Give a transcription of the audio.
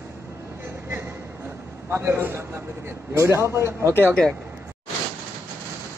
Maaf ya, Bang, karena. Ya udah. Oke.